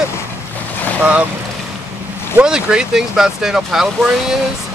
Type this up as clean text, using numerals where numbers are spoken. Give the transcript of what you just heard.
One of the great things about stand-up paddleboarding is